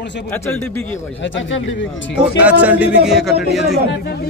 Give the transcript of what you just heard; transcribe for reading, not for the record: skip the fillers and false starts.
HLDB की है भाई। तो HLDB की ये कटड़ी है जी।